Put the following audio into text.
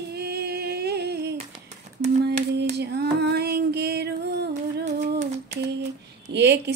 मर जाएंगे रो रो के। ये।